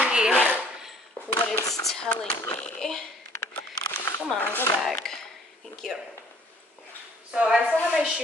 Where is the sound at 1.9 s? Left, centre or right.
Centre.